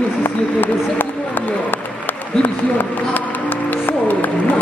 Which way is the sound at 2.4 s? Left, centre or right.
Left.